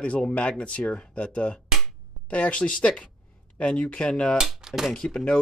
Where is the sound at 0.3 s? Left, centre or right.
Left.